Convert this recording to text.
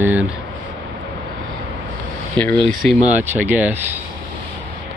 And can't really see much, I guess.